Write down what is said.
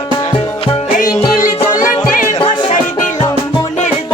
এই নীল জলেতে ভাসাই দিলাম মনের।